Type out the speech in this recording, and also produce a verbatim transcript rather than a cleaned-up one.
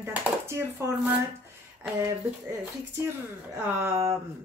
عندك كتير format، في كتير.